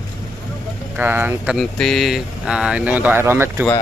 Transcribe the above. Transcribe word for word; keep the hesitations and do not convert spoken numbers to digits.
Kang Kenti. Nah, ini untuk Aeromax dua.